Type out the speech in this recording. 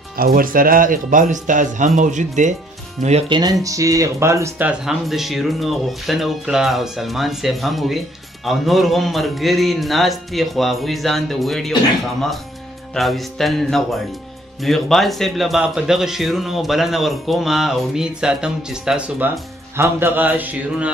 او ورسره اقبال استاد هم موجود دی. نو یقینا چې اقبال استاد هم د شعرونو غوښتنه وکړه او سلمان صاحب هم وي او نور هم مرګري ناست دي، خو هغوی ځان د ویډیو مخامخ راویستل نه غواړي. نو اقبال صاحب له به په دغه شعرونو بلنه ورکوم او امید ساتم چې ستاسو به هم دغه شعرونه.